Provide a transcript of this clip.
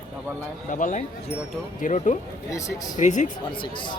99 99 02 02 36 36 16.